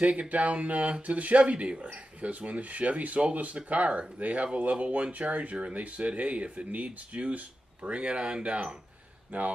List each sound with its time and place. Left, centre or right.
0.0 s speech: right